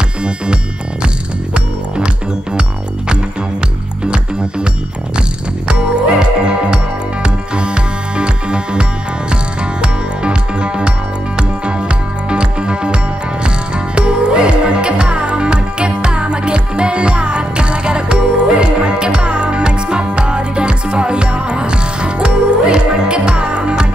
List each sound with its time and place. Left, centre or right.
1.0 s music: right
4.0 s music: right
5.7 s music: right
12.3 s music: right